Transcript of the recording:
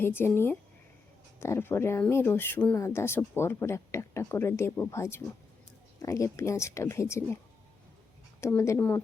ভেজে নিয়ে তারপরে আমি রসুন আদা সব পরপর একটা একটা করে দেবো, ভাজবো। আগে পেঁয়াজটা ভেজে নে। তোমাদের।